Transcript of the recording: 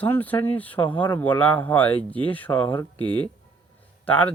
প্রথম শ্রেণীর শহর বলা হয় যে শহরকে তার।